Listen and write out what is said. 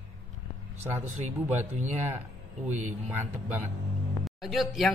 100.000 batunya, wih mantep banget. Lanjut yang